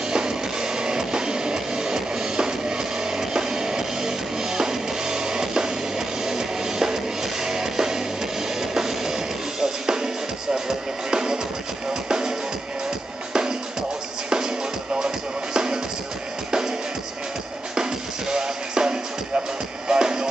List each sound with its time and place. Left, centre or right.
0.1 s music: centre
18.3 s music: right